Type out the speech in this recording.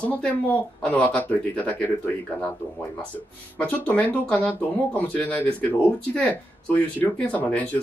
その点も分かっておいていただけるといいかなと思います。ちょっと面倒かなと思うかもしれないですけど、お家でそういう視力検査の練習